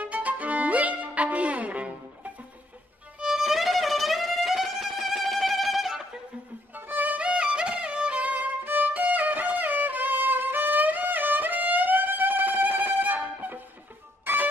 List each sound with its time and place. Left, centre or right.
0.0 s music: right
3.2 s music: centre
6.7 s violin: right
7.2 s music: centre; by 14.5 s right